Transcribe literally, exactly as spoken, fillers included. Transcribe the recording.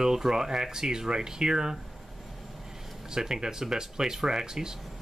We'll draw axes right here, because I think that's the best place for axes.